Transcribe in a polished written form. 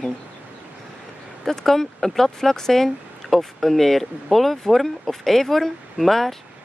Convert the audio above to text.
Dat kan een plat vlak zijn of een meer bolle vorm of eivorm, maar